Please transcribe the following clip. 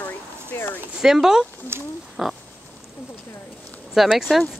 Berry. Thimble? Mm-hmm. Oh. Thimbleberry. Does that make sense?